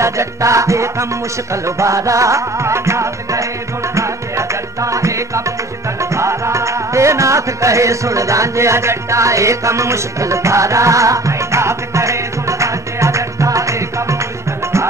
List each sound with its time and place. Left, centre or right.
0.0 s music: right